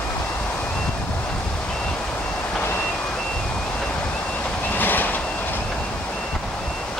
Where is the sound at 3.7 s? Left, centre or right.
Centre.